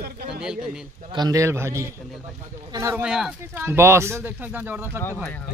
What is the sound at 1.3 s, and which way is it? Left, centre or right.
Speech, right.